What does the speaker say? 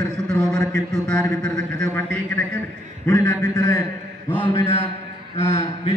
ସୁନ୍ଦର ଭାବରେ, କିନ୍ତୁ ତାର ଭିତରେ ଦେଖାଯାଉ ବାଟି ବୁଡ଼ିଲା ଭିତରେ ବଲ୍ ବିନା।